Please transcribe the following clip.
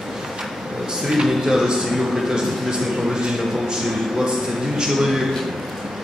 Средней тяжести и легкой тяжести телесные повреждения получили 21 человек.